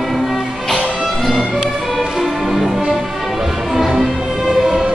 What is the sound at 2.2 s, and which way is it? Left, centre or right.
Music, centre.